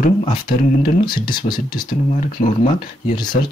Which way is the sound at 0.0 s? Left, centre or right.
Left.